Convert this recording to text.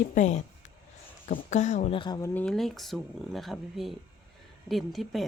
8 กับ 9 นะคะ วันนี้เลขสูงนะคะพี่ๆ เด่นที่